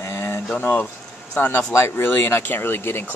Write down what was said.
And don't know if it's not enough light really, and I can't really get in close.